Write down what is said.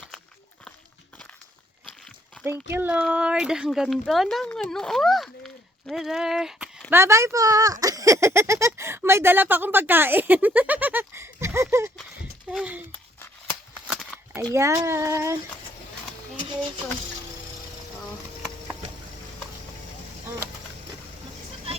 Thank you, Lord. Ang ganda ng ano, oh. Weather. Bye-bye po. May dala pa akong pagkain. Ayan. Ayan guys, oh. Oh.